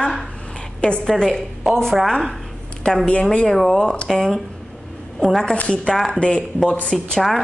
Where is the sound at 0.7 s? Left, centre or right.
Left.